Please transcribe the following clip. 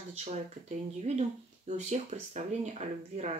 Человек – это индивидуум, и у всех представления о любви разные.